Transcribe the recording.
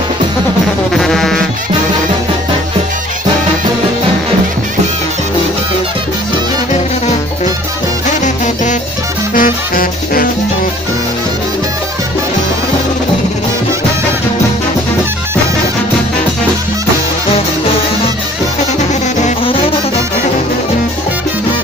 (no speech)